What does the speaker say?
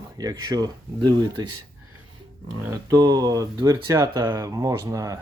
Якщо дивитись, то дверцята можна.